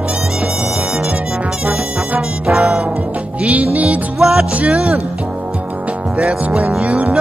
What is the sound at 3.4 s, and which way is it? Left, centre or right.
Music, right.